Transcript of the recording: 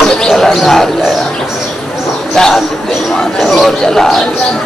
चला धार गया। दास फिर वहां से और चला आगे।